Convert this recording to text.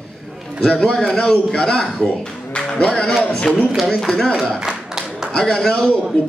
O sea, no ha ganado un carajo, no ha ganado absolutamente nada. Ha ganado ocupar.